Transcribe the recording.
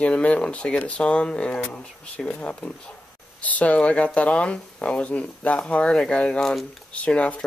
In a minute once I get this on, and we'll see what happens. So I got that on. I wasn't that hard. I got it on soon after.